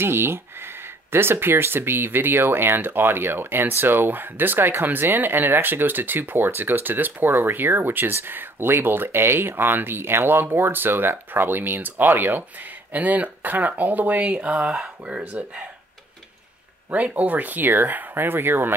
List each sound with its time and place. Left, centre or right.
0.0 s speech: right
16.9 s speech: right